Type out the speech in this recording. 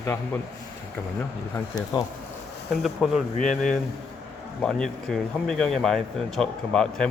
한번 잠깐만요. 이 상태에서 핸드폰을 위에는 많이 그 현미경에 많이 쓰는.